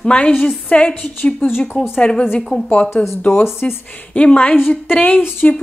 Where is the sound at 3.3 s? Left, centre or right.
Left.